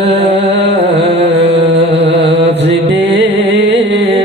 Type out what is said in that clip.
लफ्ज़।